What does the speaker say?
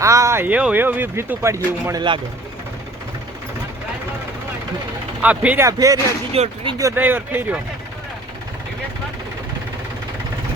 આ have have ભીતું પાડી એવું મને લાગે. આ ફેર્યા ફેર્યો, ત્રીજો ડ્રાઈવર ફેર્યો.